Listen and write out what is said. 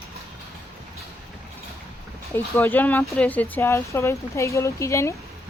এই কজন মাত্র এসেছে, আর সবাই কোথায় গেল কি জানি।